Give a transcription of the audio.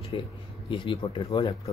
USB port for laptop.